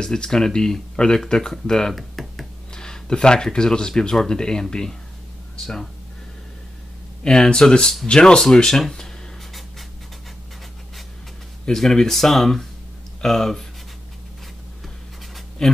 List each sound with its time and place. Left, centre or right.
0.0 s speech: centre
2.0 s a sound: centre
2.7 s speech: centre
7.2 s speech: centre
8.5 s writing: centre
11.6 s speech: centre
15.6 s speech: centre